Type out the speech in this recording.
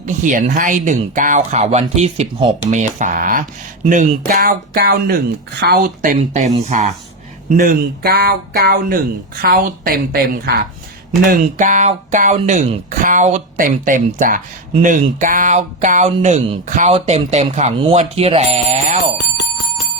เขียนให้19ค่ะ วันที่16เมษา1991เข้าเต็มเต็มๆค่ะ1991เข้าเต็มเต็มๆค่ะ1991เข้าเต็มเต็มๆจ้ะ1991เข้าเต็มเต็มๆค่ะ งวดที่แล้ว